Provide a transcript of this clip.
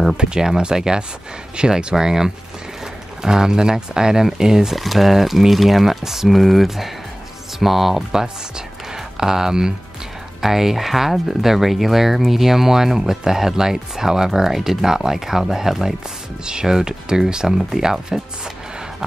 Pajamas, I guess. She likes wearing them. The next item is the medium smooth small bust. I had the regular medium one with the headlights. However, I did not like how the headlights showed through some of the outfits.